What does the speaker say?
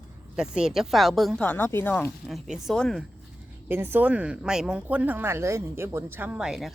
เกษตรจะฝ่าวเบิ่งเถาะเนาะพี่น้องเป็นส้นไม้มงคลทั้งนั้นเลยยายบนช้ำไว้นะ